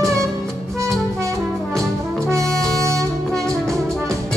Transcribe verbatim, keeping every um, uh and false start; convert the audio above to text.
(no speech)